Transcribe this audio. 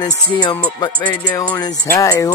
See him up right there on his high.